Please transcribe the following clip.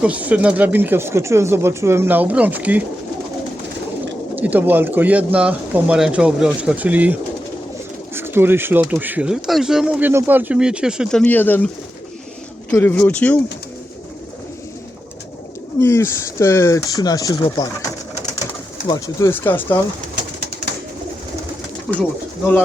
Na drabinkę wskoczyłem, zobaczyłem na obrączki i to była tylko jedna pomarańczowa obrączka, czyli z którychś lotów świeżych. Także mówię, no bardziej mnie cieszy ten jeden, który wrócił, niż te 13 złapanych. Zobaczcie, tu jest kasztan. Żółt. No.